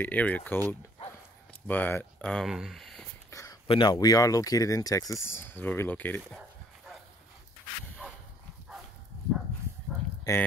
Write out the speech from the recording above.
Area code, but no, we are located in Texas. Is where we're located.